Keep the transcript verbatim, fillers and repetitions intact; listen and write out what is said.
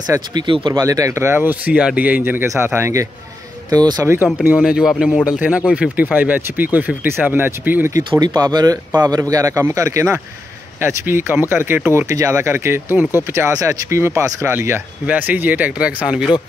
H P के ऊपर वाले ट्रैक्टर है, वो C R D I engine के साथ आएंगे। तो सभी कंपनियों ने जो अपने मॉडल थे ना, कोई पचपन एच पी, कोई सत्तावन एच पी, उनकी थोड़ी पावर पावर वगैरह कम करके ना, एच पी कम करके, टोर्क ज़्यादा करके, तो उनको पचास एच पी में पास करा लिया। वैसे ही ये ट्रैक्टर है किसान वीरो।